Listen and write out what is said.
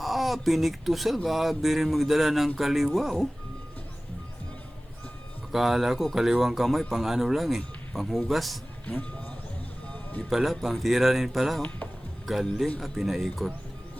Piniktusan, grabe rin magdala ng kaliwa, oh. Akala ko kaliwang kamay pang ano lang eh, panghugas, no? Di pala, pang tira rin pala, oh. Galing, pinaikot.